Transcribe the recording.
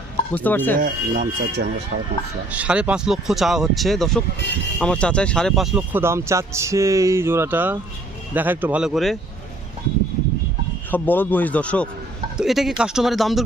বুঝতে পারছেন? দাম চাচ্ছি আমরা 5.5 লাখ। 5.5 লক্ষ চাওয়া হচ্ছে দর্শক। আমার চাচাই 5.5 লক্ষ দাম চাচ্ছে এই জোড়াটা। দেখা একটু ভালো করে, সব বলদ মহিষ দর্শক। তো এটা কি কাস্টমারের দাম দর?